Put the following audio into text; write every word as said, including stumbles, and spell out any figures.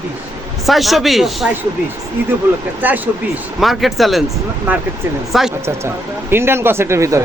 চারশো বিশ। চারশো বিশ, ঈদ উপলক্ষে চারশো বিশ। Market challenge. Market challenge. আচ্ছা আচ্ছা, ইন্ডিয়ান কসেটের ভিতরে।